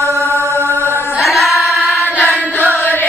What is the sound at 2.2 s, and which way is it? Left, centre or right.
Chant, left.